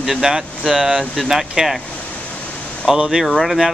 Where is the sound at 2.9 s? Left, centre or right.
Centre.